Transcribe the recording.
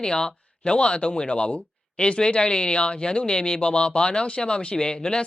တွေဟာလုံးဝအသုံးမဝင်တော့ပါဘူး။အစ္စရေးတိုက်လေယာဉ်တွေဟာရန်သူနယ်မြေပေါ်မှာဘာနှောင့်ယှက်မှမရှိဘဲလွတ်လပ်